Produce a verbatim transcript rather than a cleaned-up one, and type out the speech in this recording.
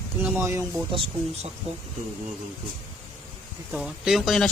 Tingnan mo yung butas kung sakto. Ito, ito, ito. Ito. Ito yung kanina.